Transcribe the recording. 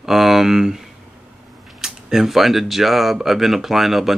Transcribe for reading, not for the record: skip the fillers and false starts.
And find a job. I've been applying a bunch.